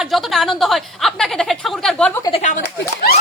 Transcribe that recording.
যতটা আনন্দ হয় আপনাকে দেখে, ঠাকুরগাঁর গর্বকে দেখে আমাদের।